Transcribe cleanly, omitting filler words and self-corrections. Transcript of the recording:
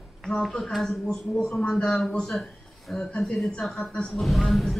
Жалпы қазір осы оқырмандар, осы конференцияға қатынасып отырған біздің.